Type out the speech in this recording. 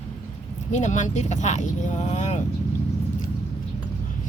มีน้ำมันติดกระทะอีกพี่น้อง